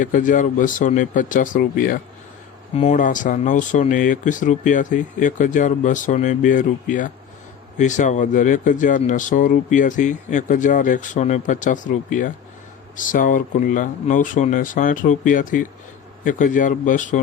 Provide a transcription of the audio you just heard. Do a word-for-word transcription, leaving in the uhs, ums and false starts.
એક હજાર બસો ને પચાસ રૂપિયા. મોડાસા નવસો ને એકવીસ રૂપિયાથી એક હજાર બસો ને બે રૂપિયા. વિસાવદર એક હજાર ને સો રૂપિયાથી એક હજાર એકસો ને પચાસ રૂપિયા. સાવરકુંડલા નવસો ને સાઠ રૂપિયાથી એક હજાર બસો.